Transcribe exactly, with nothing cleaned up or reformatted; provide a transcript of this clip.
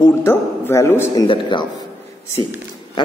Put the values in that graph. See, at